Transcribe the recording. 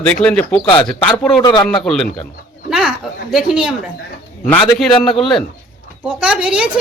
দেখলেন যে পোকা আছে, তারপরে ওটা রান্না করলেন কেন? না, দেখিনি আমরা। না দেখেই রান্না করলেন? পোকা বেরিয়েছে।